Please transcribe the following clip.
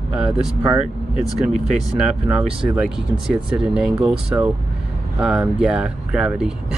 This part, it's going to be facing up, and obviously, like you can see, it's at an angle, so yeah, gravity.